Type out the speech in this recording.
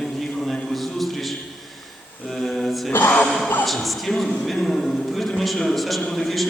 Він їхав на якусь зустріч. З ким він, повірте мені, що Саша був такий, що